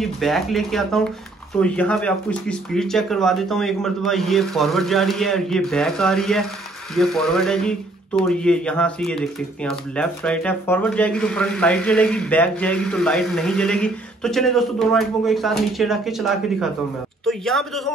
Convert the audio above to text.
Back लेके आता हूँ तो यहाँ पे आपको इसकी स्पीड चेक करवा देता हूँ एक मरतबा। ये फॉरवर्ड जा रही है और ये बैक आ रही है, ये फॉरवर्ड है जी। तो ये यहाँ से ये देख सकते हैं आप, लेफ्ट राइट है। फॉरवर्ड जाएगी तो फ्रंट लाइट जलेगी, बैक जाएगी तो लाइट नहीं जलेगी। तो चलिए दोस्तों दोनों आइटमों को एक साथ नीचे रख के चला के दिखाता हूँ मैं। तो यहाँ पे दोस्तों।